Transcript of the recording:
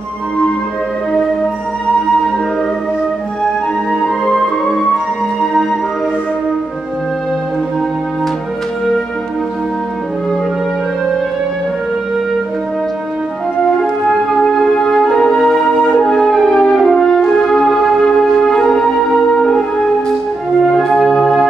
(no speech)